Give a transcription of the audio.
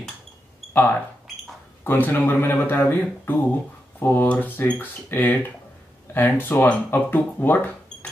R. कौन से number मैंने बताया अभी? 2, 4, 6, 8 and so on up to what?